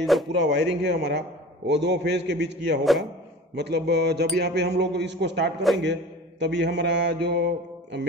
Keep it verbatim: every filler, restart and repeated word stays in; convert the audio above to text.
जो पूरा वायरिंग है हमारा वो दो फेज के बीच किया होगा। मतलब जब यहाँ पे हम लोग इसको स्टार्ट करेंगे तभी हमारा जो।